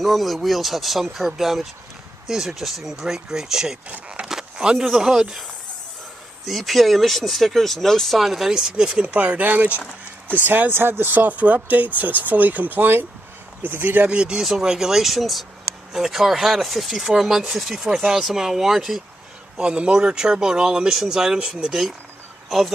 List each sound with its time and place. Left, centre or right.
0.0 s speech: centre
6.4 s speech: centre
9.0 s speech: right
9.8 s a sound: left
10.4 s speech: right
14.0 s speech: centre
19.5 s speech: centre